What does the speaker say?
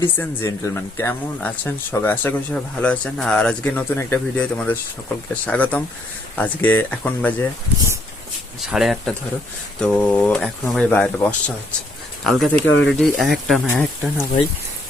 Ladies and gentleman, কেমন আছেন সবাই? আশা করি সবাই ভালো আছেন। আর আজকে নতুন একটা ভিডিও তোমাদের সকলকে স্বাগতম। আজকে এখন বাজে 8:30 ধরো। তো এখনো ভাই বাইরে বর্ষা হচ্ছে। কালকে থেকে অলরেডি একটা না ভাই।